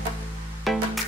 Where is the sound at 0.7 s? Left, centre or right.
Centre.